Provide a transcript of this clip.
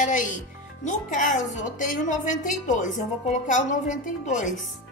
Aí. No caso, eu tenho 92, eu vou colocar o 92.